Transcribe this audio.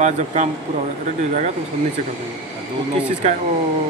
बाद जब काम पूरा रेडी हो जाएगा तो उसको नीचे कर देंगे। किस चीज़ का वो?